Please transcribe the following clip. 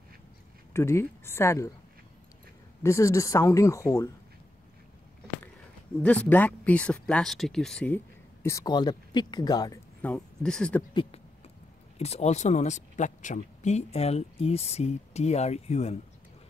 to the saddle. This is the sounding hole. This black piece of plastic you see is called the pick guard. Now this is the pick. It's also known as plectrum, P-L-E-C-T-R-U-M.